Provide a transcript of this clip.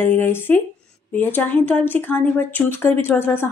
लगेगा इसे। या चाहें तो आप इसे खाने के बाद चूस कर भी थोड़ा थोड़ा सा।